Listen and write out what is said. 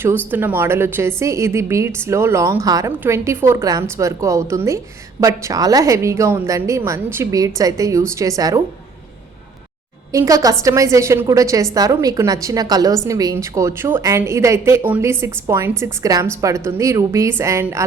చూస్తున్న మోడల్ వచ్చేసి ఇది బీడ్స్లో లాంగ్ హారం, 24 గ్రామ్స్ వరకు అవుతుంది. బట్ చాలా హెవీగా ఉందండి. మంచి బీడ్స్ అయితే యూస్ చేశారు. ఇంకా కస్టమైజేషన్ కూడా చేస్తారు. మీకు నచ్చిన కలర్స్ని వేయించుకోవచ్చు. అండ్ ఇదైతే ఓన్లీ 6.6 గ్రామ్స్ పడుతుంది. Rubies and